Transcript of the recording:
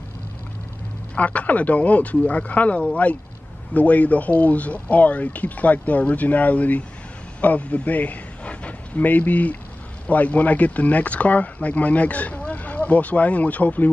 I kind of don't want to. I kind of like the way the holes are. It keeps like the originality of the bay. Maybe like when I get the next car, like my next Volkswagen, which hopefully